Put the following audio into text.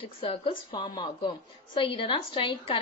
Circles form ஆகும். So இதை தான் ஸ்ட்ரைட்.